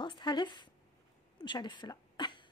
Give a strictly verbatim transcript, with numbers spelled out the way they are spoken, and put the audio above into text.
خلاص هلف، مش هلف لا.